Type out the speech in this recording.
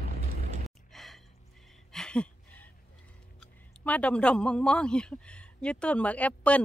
มาดอมๆ มองๆ อยู่ต้นบักแอปเปิ้ล